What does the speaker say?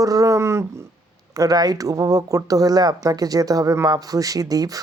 Ride উপভোগ করতে হলে আপনাকে যেতে হবে মাফুশি দ্বীপ।